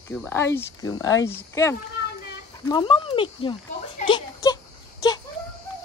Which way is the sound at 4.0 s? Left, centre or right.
Centre.